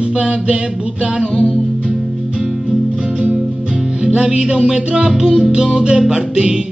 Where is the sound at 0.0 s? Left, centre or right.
Right.